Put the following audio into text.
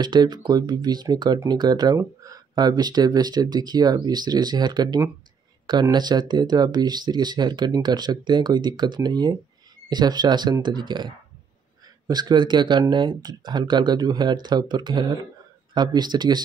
Step कोई भी बीच में कट नहीं कर रहा हूँ। आप step by step देखिए। आप इस तरीके से हेयर कटिंग करना चाहते हैं तो आप इस तरीके से हेयर कटिंग कर सकते हैं, कोई दिक्कत नहीं है। ये सबसे आसान तरीका है। उसके बाद क्या करना है, हल्का हल्का जो हेयर था ऊपर का हेयर आप इस तरीके से।